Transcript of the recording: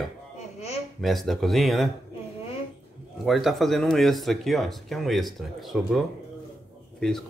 Uhum. Mestre da cozinha, né? Uhum. Agora ele tá fazendo um extra aqui, ó. Isso aqui é um extra que sobrou. Fez.